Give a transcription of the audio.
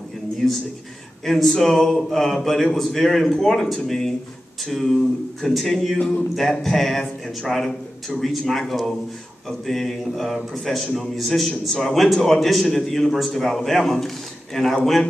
In music. And so, but it was very important to me to continue that path and try to reach my goal of being a professional musician. So I went to audition at the University of Alabama, and I went.